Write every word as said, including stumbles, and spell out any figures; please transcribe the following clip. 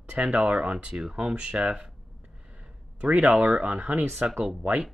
ten dollars onto Home Chef, three dollars on Honeysuckle White.